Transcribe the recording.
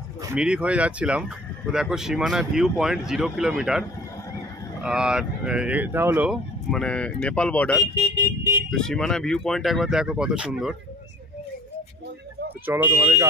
মিরিক হয়ে যাচ্ছিলাম, তো দেখো সীমানা view point 0 kilometre, আর এটা হলো মানে নেপাল বর্ডার। তো সীমানা ভিউ পয়েন্ট একবার দেখো কত সুন্দর। তো চলো তোমাদেরকে।